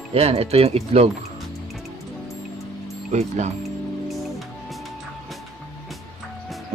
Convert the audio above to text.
Ayan, ito yung itlog. Wait lang.